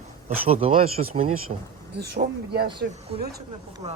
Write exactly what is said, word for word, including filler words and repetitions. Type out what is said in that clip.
А що, давай щось мені ще? Ти що, я ще в кульочок не поклала.